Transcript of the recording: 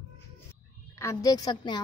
आप देख सकते हैं।